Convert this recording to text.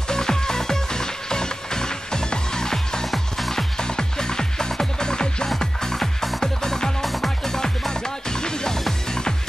Here we go.